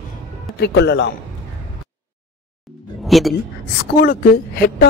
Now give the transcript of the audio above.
மாற்றிக்கொள்ளலாம். இதில் ஸ்கூலுக்கு ஹெட்.